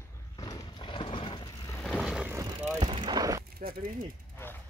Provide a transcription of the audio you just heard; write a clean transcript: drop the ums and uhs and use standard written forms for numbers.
طيب تفريني.